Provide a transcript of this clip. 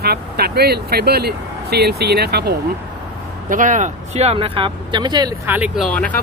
ครับตัดด้วยไฟเบอร์ CNC นะครับผม แล้วก็เชื่อมนะครับ จะไม่ใช่ขาเหล็กหล่อนะครับ